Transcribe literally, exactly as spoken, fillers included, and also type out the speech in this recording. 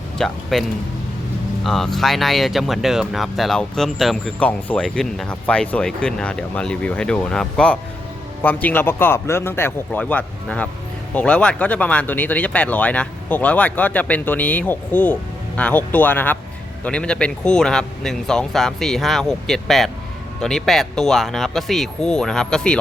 จะเป็น ภายในจะเหมือนเดิมนะครับ แต่เราเพิ่มเติมคือกล่องสวยขึ้นนะครับ ไฟสวยขึ้นนะเดี๋ยวมารีวิวให้ดูนะครับ ก็ ความจริงเราประกอบเริ่มตั้งแต่ หกร้อย วัตต์นะครับ หกร้อย วัตต์ก็จะประมาณตัวนี้ตัวนี้จะ แปดร้อย นะ หกร้อย วัตต์ก็จะเป็นตัวนี้ หก คู่อ่าหกตัวนะครับ ตัวนี้มันจะเป็นคู่นะครับ หนึ่ง สอง สาม สี่ ห้า หก เจ็ด แปด ตัวนี้ แปด ตัวนะครับ ก็ สี่ คู่นะครับ ก็